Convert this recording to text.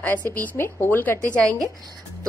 ऐसे बीच में होल करते जाएंगे।